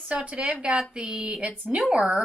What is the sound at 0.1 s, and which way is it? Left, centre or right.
Speech, right.